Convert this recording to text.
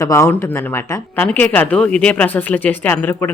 బాగుంటుందన్నమాట. తనకే కాదు, ఇదే ప్రాసెస్లో చేస్తే అందరూ కూడా.